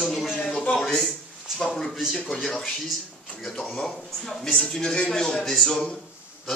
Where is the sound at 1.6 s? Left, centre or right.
Centre.